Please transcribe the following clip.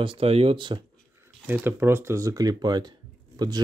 Остается это просто заклепать.